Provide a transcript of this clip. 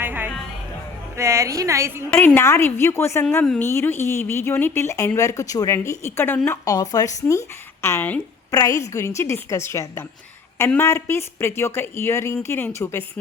Hi hi, very nice. మరి నా review కోసంగా మీరు ఈ వీడియోని టిల్ ఎండ్ వరకు చూడండి. ఇక్కడ ఉన్న ఆఫర్స్ని అండ్ ప్రైస్ గురించి డిస్కస్ చేద్దాం. ఎంఆర్పీస్ ప్రతి ఒక్క ఇయర్ రింగ్కి నేను చూపిస్తున్నాను.